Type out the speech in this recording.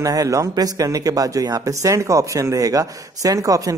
है। Long press करने के बाद जो यहाँ पे सेंड का ऑप्शन रहेगा, सेंड का ऑप्शन।